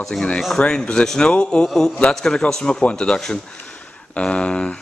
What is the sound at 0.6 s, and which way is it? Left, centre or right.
Speech, centre.